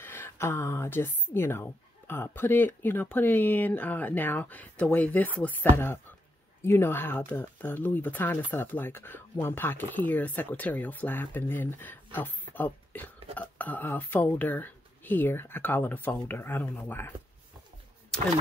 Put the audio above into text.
Just, you know, put it in. Now, the way this was set up, you know how the Louis Vuitton is set up, like one pocket here, secretarial flap, and then a folder here. I call it a folder. I don't know why. And